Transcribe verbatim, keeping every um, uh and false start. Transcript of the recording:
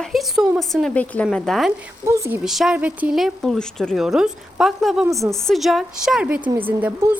Hiç soğumasını beklemeden buz gibi şerbetiyle buluşturuyoruz. Baklavamızın sıcak, şerbetimizin de buz